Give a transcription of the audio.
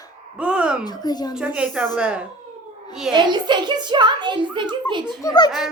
Boom. Çok heyecanlı. Çok heyecanlı. Yeah. 58 şu an 58 geçiyor.